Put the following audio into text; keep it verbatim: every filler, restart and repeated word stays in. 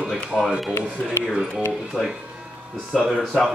They call it Old City or old, it's like the southern south.